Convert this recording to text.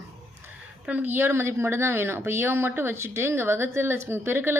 இப்போ நமக்கு ஏவோட மதிப்பு மட்டும் தான் வேணும். அப்போ ஏவை மட்டும் வச்சுட்டு இங்கே வகுத்தில் பெருக்கல.